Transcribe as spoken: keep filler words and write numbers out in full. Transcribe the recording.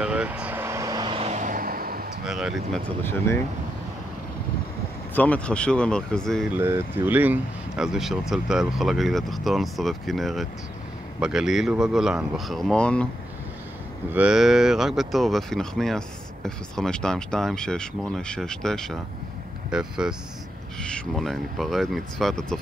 טבריה עילית מהצד השני. צומת חשוב ומרכזי לטיולים, אז מי שרוצה לטייל בכל הגליל התחתון, סובב כנרת בגליל ובגולן, בחרמון, ורק בטוב. אפי נחמיאס, אפס חמש שתיים שתיים שש שמונה שש תשע אפס שמונה. ניפרד מצפת עד סוף.